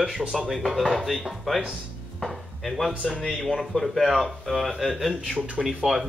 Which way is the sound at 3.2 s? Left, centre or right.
Centre.